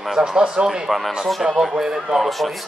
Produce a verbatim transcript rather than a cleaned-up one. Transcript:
Za šta se oni sutra mogu eventualno koristiti.